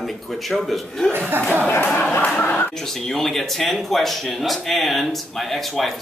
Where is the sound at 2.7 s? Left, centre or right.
Centre.